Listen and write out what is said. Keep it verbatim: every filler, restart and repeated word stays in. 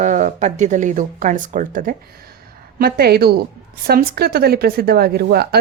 ಪದ್ಯದಲ್ಲಿ ಇದು ಕಾಣಿಸ್ಕೊಳ್ತದೆ. ಮತ್ತು ಇದು ಸಂಸ್ಕೃತದಲ್ಲಿ ಪ್ರಸಿದ್ಧವಾಗಿರುವ.